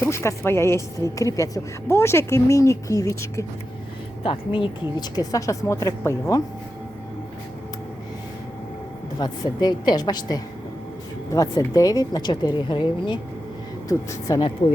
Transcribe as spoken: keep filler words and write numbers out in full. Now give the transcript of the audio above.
Петрушка своя є, свій кріп. Я цю. Боже, які міні-ківічки. Так, міні-ківічки. Саша смотрить пиво. двадцять дев'ять. Теж, бачите, двадцять дев'ять на чотири гривні. Тут це напої.